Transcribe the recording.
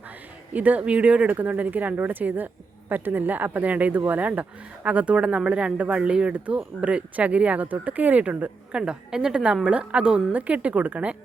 ഇത് വീഡിയോയുടെ എടുക്കുന്നതുകൊണ്ട് എനിക്ക് രണ്ടുകൂടെ ചെയ്ത് പറ്റുന്നില്ല. അപ്പോൾ വേണ്ട, ഇതുപോലെ കണ്ടോ, അകത്തൂടെ നമ്മൾ രണ്ട് വള്ളിയും എടുത്തു, ചകിരി അകത്തോട്ട് കയറിയിട്ടുണ്ട് കണ്ടോ. എന്നിട്ട് നമ്മൾ അതൊന്ന് കെട്ടിക്കൊടുക്കണേ.